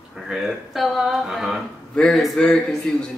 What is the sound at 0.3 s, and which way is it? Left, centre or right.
A man's voice, centre.